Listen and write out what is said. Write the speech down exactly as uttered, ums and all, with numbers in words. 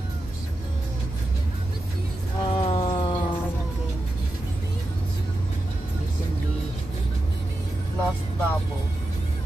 Oh. Kanyang game. Busy busy. Lost Bubble.